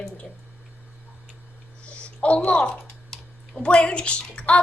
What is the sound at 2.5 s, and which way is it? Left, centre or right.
A child's voice, left.